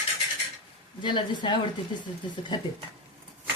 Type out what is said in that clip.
ज्याला जसं आवडते तसं तसं खाते.